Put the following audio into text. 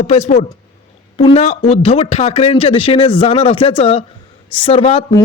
गौप्यस्फोट पुन्हा उद्धव ठाकरेंच्या दिशेने जाणार असल्याचं सर्वात.